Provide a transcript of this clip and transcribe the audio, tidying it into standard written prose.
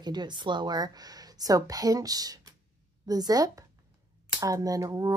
I can do it slower. So pinch the zip and then